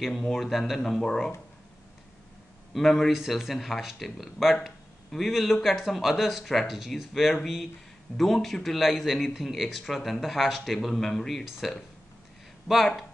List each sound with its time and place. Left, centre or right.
0.3 s speech: centre
2.7 s speech: centre